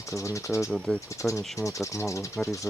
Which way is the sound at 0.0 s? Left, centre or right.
Left.